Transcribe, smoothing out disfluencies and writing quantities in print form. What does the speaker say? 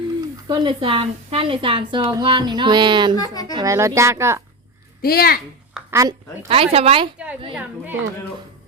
คนละสามขั้นละสามซองว่านนี่เนาะ แมนสบายรถจักรก็ เตี้ย อันไปสบาย จ้อยคือดำแท้.